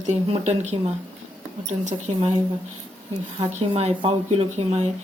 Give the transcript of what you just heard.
ते मटन खिमा, मटनचा खिमा आहे. हा खिमा आहे, पाव किलो खिमा आहे.